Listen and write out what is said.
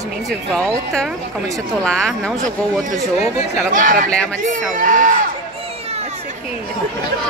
De volta como titular, não jogou o outro jogo, porque estava com problema de saúde. Olha Chiquinha.